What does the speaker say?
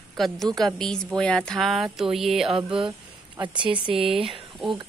कद्दू का बीज बोया था, तो ये अब अच्छे से उग।